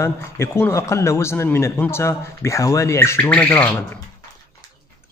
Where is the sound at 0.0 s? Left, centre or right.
Left.